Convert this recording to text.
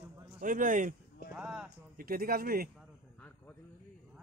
ও ইব্রাহিম, একটু এদিকে আসবি?